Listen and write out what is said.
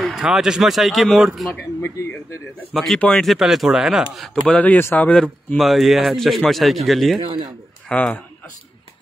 हाँ, चश्मा शाही की मोड़ मक्की पॉइंट से पहले थोड़ा है ना। तो बता दो ये साहब इधर ये है चश्मा शाही की गली है। हाँ।